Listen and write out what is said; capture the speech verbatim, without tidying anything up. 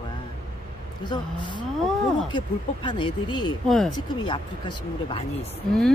거야. 그래서 아. 어, 그렇게 볼 법한 애들이 네. 지금 이 아프리카 식물에 많이 있어. 음.